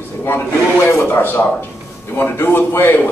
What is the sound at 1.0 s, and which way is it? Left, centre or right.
A man's voice, left.